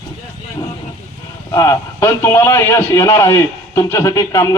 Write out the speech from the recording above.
हा, पण तुम्हाला यश येणार आहे. तुमच्यासाठी काम.